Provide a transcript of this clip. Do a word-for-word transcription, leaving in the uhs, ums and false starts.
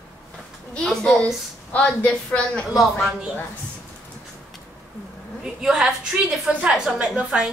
This is all different A lot of magnifying money. glass. You, you have three different types of magnifying.